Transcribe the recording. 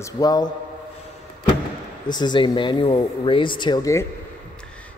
As well. This is a manual raised tailgate.